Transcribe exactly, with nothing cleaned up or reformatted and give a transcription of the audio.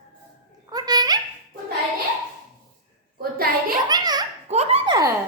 কোথায় রে, কোথায় রে? কোথায়?